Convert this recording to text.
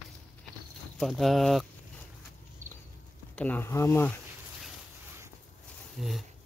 Pada kena hama.